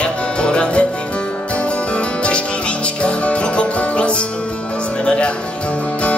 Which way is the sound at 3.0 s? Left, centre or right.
Left.